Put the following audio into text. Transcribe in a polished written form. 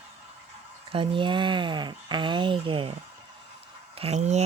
건이야, 아이고. 강이야.